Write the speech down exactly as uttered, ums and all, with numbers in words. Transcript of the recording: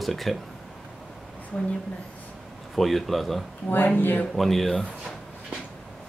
The cat? One year plus. Four years plus, huh? One year. One year. Ah.